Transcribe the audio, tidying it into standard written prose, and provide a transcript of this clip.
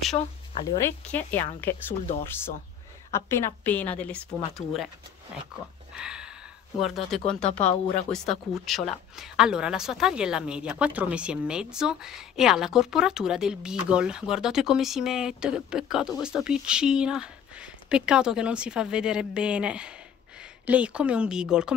Alle orecchie e anche sul dorso, appena appena delle sfumature. Ecco, guardate quanta paura questa cucciola. Allora, la sua taglia è la media, 4 mesi e mezzo, e ha la corporatura del beagle. Guardate come si mette, che peccato questa piccina. Peccato che non si fa vedere bene. Lei è come un beagle, come